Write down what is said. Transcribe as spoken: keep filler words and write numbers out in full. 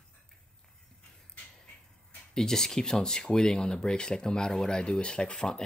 It just keeps on squealing on the brakes. Like no matter what I do, it's like front